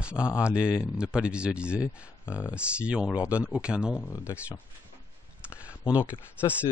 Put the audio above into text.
à ne pas les visualiser si on leur donne aucun nom d'action. Bon, donc ça c'est.